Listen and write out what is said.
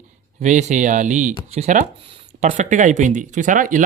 వేసేయాలి. చూసారా, పర్ఫెక్ట్గా అయిపోయింది. చూసారా, ఇలా.